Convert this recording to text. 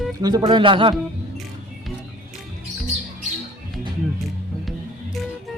Ganito pala yung lasa.